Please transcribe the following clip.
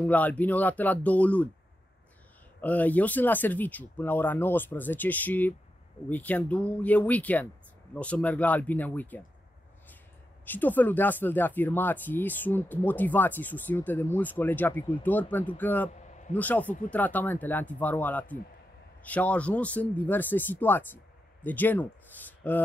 La albine odată la 2 luni. Eu sunt la serviciu până la ora 19 și weekendul e weekend. Nu o să merg la albine în weekend. Și tot felul de astfel de afirmații sunt motivații susținute de mulți colegi apicultori pentru că nu și-au făcut tratamentele antivaroa la timp și au ajuns în diverse situații de genul.